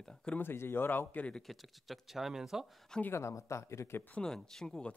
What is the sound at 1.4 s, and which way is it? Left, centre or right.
Speech, centre.